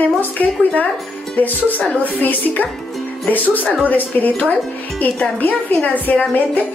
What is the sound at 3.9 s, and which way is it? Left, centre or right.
A woman's voice, left.